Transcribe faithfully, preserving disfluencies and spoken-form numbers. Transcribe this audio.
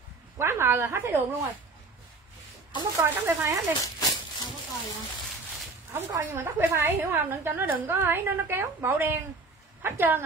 Quá mờ rồi, hết thấy đường luôn rồi. Không có coi, tắt wifi hết đi. Không có coi gì đâu. Không coi nhưng mà tắt wifi hiểu không? Đừng cho nó đừng có ấy, nó nó kéo bộ đen hết trơn.